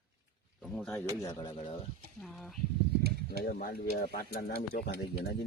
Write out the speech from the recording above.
તો હું થાય જોઈએ આગળ આગળ હવે. હા. અને જો માંડવી પાટલા નામી ચોખા થઈ ગયા. હજી.